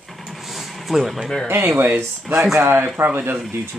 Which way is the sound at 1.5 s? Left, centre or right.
Right.